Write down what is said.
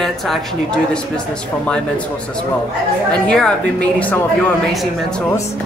To actually do this business from my mentors as well. And here I've been meeting some of your amazing mentors.